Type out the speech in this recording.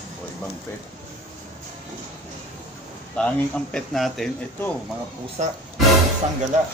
O ibang pet. Tanging ang pet natin, ito, mga pusa. Pusang gala.